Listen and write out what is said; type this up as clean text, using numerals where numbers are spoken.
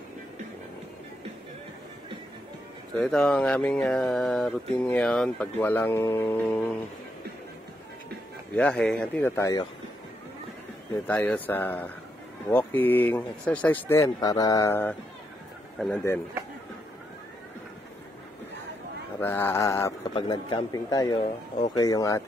So ito ang aming routine ngayon. Pag walang biyahe, andito tayo. Dito tayo sa walking, exercise din para ano din. Para kapag nag-camping tayo, okay yung ating